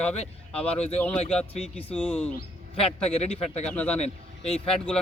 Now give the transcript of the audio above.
হবে। আবার ওই যে ওমেগা 3 কিছু ফ্যাট থাকে, রেডি ফ্যাট থাকে, আপনারা জানেন, এই ফ্যাটগুলো।